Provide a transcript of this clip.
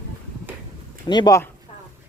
อันนี้บ่ ค่ะ